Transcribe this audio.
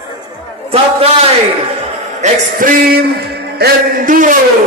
Top 9, Extreme Enduro.